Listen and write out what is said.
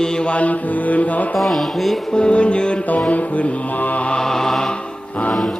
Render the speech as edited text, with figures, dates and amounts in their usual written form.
วันคืนเขาต้องพลิกฟื้นยืนตนขึ้นมา อ่าน